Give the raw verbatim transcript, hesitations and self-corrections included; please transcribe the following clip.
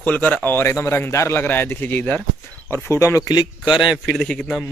खोलकर और एकदम रंगदार लग रहा है, देख लीजिए इधर। और फोटो हम लोग क्लिक कर रहे हैं, फिर देखिए कितना।